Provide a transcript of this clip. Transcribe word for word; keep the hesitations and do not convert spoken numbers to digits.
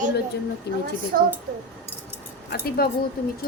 এগুলোর জন্য কিনেছি দেখুন। আতিফ বাবু, তুমি কি?